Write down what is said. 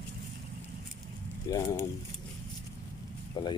Yan. Palaya.